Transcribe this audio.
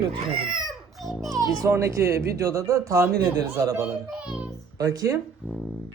Götürelim. Bir sonraki videoda da tamir ederiz arabaları. Bakayım.